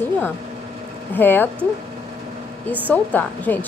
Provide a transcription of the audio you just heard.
Ó, reto e soltar. Gente,